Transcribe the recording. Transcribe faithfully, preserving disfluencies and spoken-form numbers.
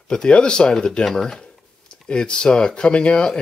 But the other side of the dimmer, it's uh, coming out.